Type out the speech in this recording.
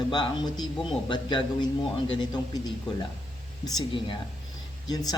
Ba ang motibo mo? Ba't gagawin mo ang ganitong pelikula? Sige nga. Yun.